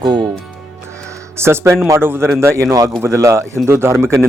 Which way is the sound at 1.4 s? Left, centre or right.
Right.